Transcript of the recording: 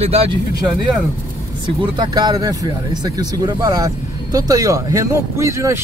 Realidade Rio de Janeiro, seguro tá caro, né, fera? Esse aqui o seguro é barato. Então tá aí, ó, Renault Kwid na